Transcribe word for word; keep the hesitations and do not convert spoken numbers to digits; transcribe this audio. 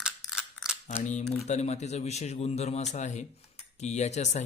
आणि मुलतानी मातीचा विशेष गुणधर्म असा आहे की याच्या साह्याने.